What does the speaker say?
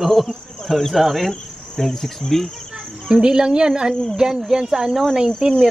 Sabi sa akin, 26B. Hindi lang yan. Dyan sa ano, 19,